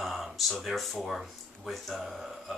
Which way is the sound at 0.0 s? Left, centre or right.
Centre.